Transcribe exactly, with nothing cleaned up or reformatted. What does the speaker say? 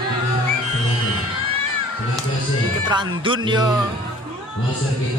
Ketrandun yo.